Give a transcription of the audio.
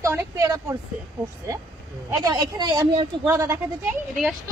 অনেক পেয়ারা পড়ছে। এই যে এখানে আমি একটু গোড়াটা দেখাতে চাই, এদিকে আসতো।